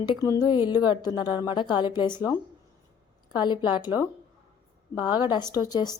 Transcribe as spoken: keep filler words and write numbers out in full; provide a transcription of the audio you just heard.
ఇంటికి ముందు ఇల్లు కడుతున్నారు అనమాట, ఖాళీ ప్లేస్లో, ఖాళీ ప్లాట్లో. బాగా డస్ట్ వచ్చేస్తుంది.